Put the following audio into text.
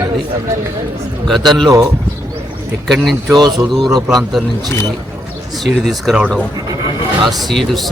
గతంలో ఎక్కడి నుంచో సుదూర ప్రాంతం నుంచి సీడ్ తీసుకురావడం, ఆ సీడు.